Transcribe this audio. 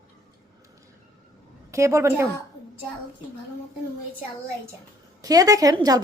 খেয়ে বলবেন কেমন? জাল কি ভালো মতন হয়েছে আল্লাহ জানে। খেয়ে দেখেন জাল।